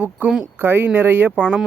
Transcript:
வுக்கும் கை நிறைய பணமும்.